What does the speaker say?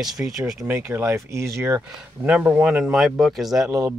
Features to make your life easier. Number one in my book is that little